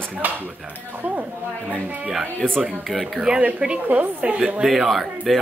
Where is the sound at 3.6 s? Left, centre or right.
Right.